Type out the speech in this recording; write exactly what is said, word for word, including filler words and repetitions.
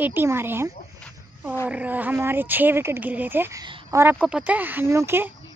Eighty मारे हैं और हमारे छः विकेट गिर गए थे। और आपको पता है, हम लोग के।